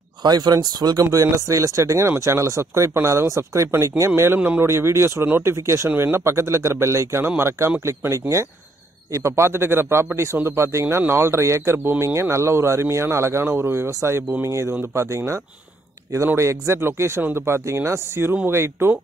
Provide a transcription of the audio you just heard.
Hi friends, welcome to NS real எஸ்டேட்டுங்க. நம்ம சேனலை subscribe பண்ணாதவங்க சப்ஸ்கிரைப் பண்ணிக்கங்க. மேலும் நம்மளுடைய வீடியோஸோட நோட்டிஃபிகேஷன் வேணும்னா பக்கத்தில் இருக்கிற பெல் ஐக்கானை மறக்காமல் கிளிக் பண்ணிக்கங்க. இப்போ பார்த்துட்டு இருக்கிற ப்ராப்பர்ட்டிஸ் வந்து பார்த்தீங்கன்னா 4.5 ஏக்கர் பூமிங்க. நல்ல ஒரு அருமையான அழகான ஒரு விவசாய பூமிங்க. இது வந்து பார்த்தீங்கன்னா இதனுடைய எக்ஸாக்ட் லொக்கேஷன் வந்து பார்த்தீங்கன்னா சிறுமுகை டு